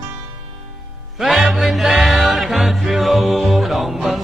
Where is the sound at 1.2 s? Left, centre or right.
Centre.